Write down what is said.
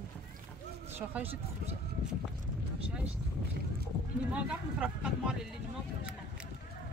شاخه‌ش خوب شه. شاخه‌ش خوب شه. این ما گپ می‌خوره، فقط مال نمک میشه.